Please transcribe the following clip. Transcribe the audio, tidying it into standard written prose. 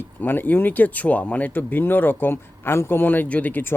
মানে ইউনিকের ছোঁয়া, মানে একটু ভিন্ন রকম আনকমনের যদি কিছু।